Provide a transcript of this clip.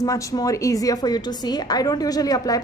Much more easier for you to see. I don't usually apply.